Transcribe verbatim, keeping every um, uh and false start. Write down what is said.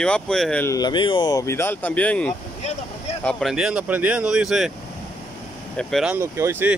Va pues el amigo Vidal también. Aprendiendo, aprendiendo. Aprendiendo, aprendiendo, dice. Esperando que hoy sí.